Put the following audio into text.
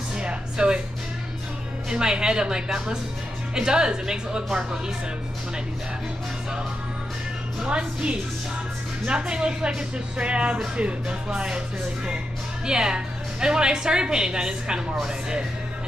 Yeah. So it, in my head, I'm like, that must, it does. It makes it look more cohesive when I do that. So. One piece. Nothing looks like it's just straight out of a tube. That's why it's really cool. Yeah. And when I started painting, that is kind of more what I did.